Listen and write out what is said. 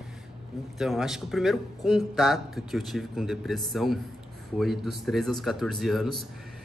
Então, acho que o primeiro contato que eu tive com depressão foi dos 13 aos 14 anos.